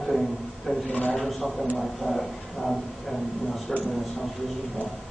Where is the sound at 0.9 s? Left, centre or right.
Left.